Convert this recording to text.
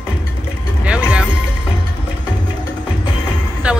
There we go. So